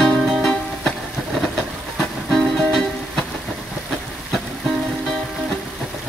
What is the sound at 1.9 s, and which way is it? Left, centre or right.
Music, centre.